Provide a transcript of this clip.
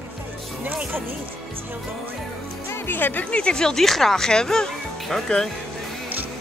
Nee, ik kan niet. Het is heel donker. Nee, die heb ik niet. Ik wil die graag hebben. Oké.